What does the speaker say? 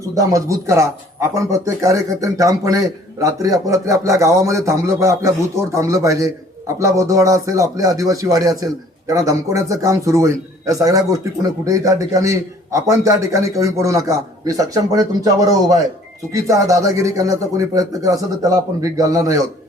सुद्धा मजबूत करा. आपण प्रत्येक कार्यकर्त्यांनी ठामपणे रात्री अपरात्री आपल्या गावामध्ये थांबलं पाहिजे, आपल्या बूथवर थांबलं पाहिजे. आपला बौद्धवाडा असेल, आपली आदिवासी वाडी असेल, त्यांना धमकवण्याचं काम सुरू होईल. या सगळ्या गोष्टी कुठेही त्या ठिकाणी आपण त्या ठिकाणी कमी पडू नका. मी सक्षमपणे तुमच्याबरोबर उभा आहे. चुकीचा दादागिरी करण्याचा कोणी प्रयत्न करत असेल तर त्याला आपण भीक घालणार नाही आहोत.